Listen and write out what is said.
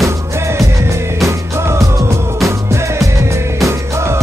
Hey ho, hey ho.